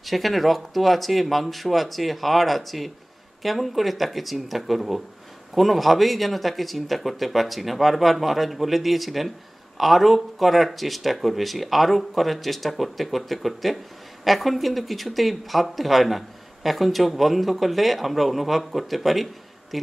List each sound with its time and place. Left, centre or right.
0.0 s speech: centre